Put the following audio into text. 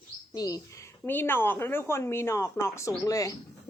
นี่ มีหนอกนะทุกคนมีหนอกหนอกสูงเลย